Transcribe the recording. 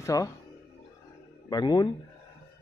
Bangun.